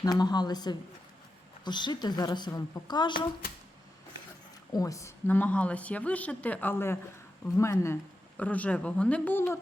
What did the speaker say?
Намагалася пошити, зараз я вам покажу. Ось, намагалась я вишити, але в мене рожевого не було.